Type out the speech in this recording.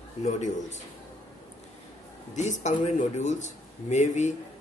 Nodules. These pulmonary nodules may be